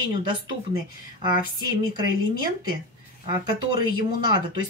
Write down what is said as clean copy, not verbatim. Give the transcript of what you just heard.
Доступны все микроэлементы, которые ему надо. То есть